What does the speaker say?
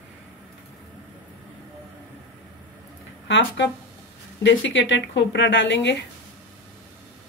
Half cup desiccated खोपरा डालेंगे।